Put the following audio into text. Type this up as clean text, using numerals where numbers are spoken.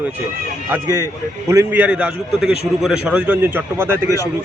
হয়েছে। আজকে পুলিন বিহারী দাশগুপ্ত থেকে শুরু করে সরোজরঞ্জন চট্টোপাধ্যায় থেকে শুরু।